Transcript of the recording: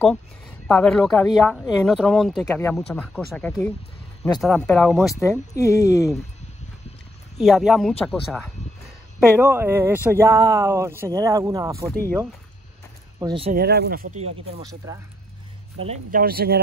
Para ver lo que había en otro monte, que había mucha más cosa que aquí, no está tan pelado como este, y había mucha cosa. Pero eso ya os enseñaré alguna fotillo. Os enseñaré alguna fotillo, aquí tenemos otra, ¿vale? Ya os enseñaré.